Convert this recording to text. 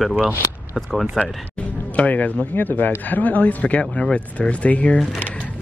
Goodwill. Let's go inside. Alright guys, I'm looking at the bags. How do I always forget whenever it's Thursday here?